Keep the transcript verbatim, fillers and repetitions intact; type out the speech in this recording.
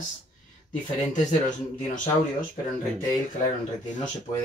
Diferentes de los dinosaurios, pero en retail, claro, en retail no se puede.